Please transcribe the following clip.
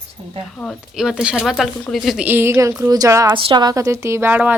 ಹೌದು, ಇವತ್ತು ಶರ್ಬತ್ ಮಾಡ್ಕೊಂಡು ಕುಡಿತೈತಿ. ಈಗ ಅನ್ಕರು ಜಳ ಅಷ್ಟಾಗಕತೈತಿ, ಬ್ಯಾಡವಾ.